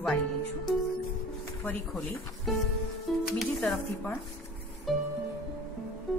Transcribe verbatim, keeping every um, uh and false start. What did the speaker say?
વાળી લઈશું. ફરી ખોલી બીજી તરફથી પણ.